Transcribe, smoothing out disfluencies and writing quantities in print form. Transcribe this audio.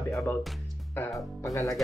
About pangalaga.